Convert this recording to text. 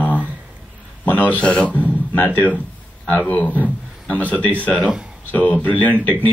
ಮನೋಹರ್ ಸರು, Matthew ಹಾಗೂ ನಮ್ಮ ಸತೀಶ್ ಸರು. So brilliant technician.